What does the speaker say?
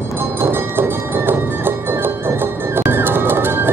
(no speech)